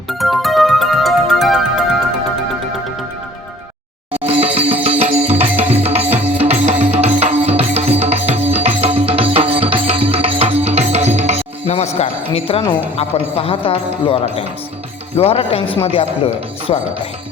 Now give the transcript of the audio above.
नमस्कार मित्रांनो, आपण पाहत आहात लोहारा टाइम्स. लोहारा टाइम्समध्ये आपलं स्वागत आहे.